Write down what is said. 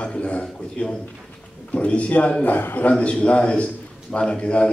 Que la cuestión provincial, las grandes ciudades van a quedar.